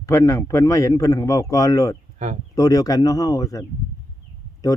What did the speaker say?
เพิ่นมาเห็นเพิ่นหังเว้าก่อนโลด ครับ ตัวเดียวกันเนาะเฮาว่าซั่น ตัว